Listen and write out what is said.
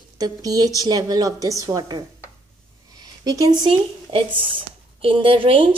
The pH level of this water. We can see it's in the range.